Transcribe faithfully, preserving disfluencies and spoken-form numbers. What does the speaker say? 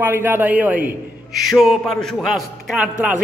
Qualidade aí, ó aí. Show para o churrasco, carne traseira.